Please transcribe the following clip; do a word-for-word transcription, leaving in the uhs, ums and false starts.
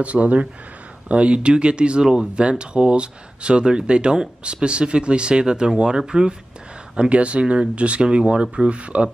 That's leather. Uh, you do get these little vent holes, so they don't specifically say that they're waterproof. I'm guessing they're just gonna be waterproof up.